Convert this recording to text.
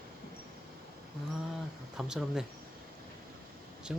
아, 탐스럽네.